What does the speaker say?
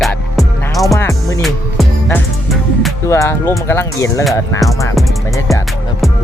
กาศหนาวมากมื้อนี้ นะ คือว่าลมมันกำลังเย็นแล้วก็หนาวมากมื้อนี้บรรยากาศแบบ